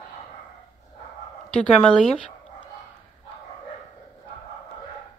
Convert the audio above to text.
Did Grandma leave?